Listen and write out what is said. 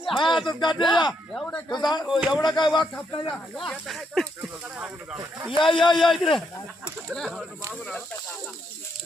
माझ्या हातात काठी आहे, या. एवढा काय वाघ खात नाही. या या या या इकडे.